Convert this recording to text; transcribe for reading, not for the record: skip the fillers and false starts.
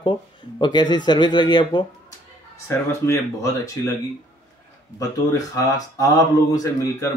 और कैसी सर्विस लगी आपको? सर्विस मुझे बहुत अच्छी लगी। बतौर ख़ास आप लोगों से मिलकर।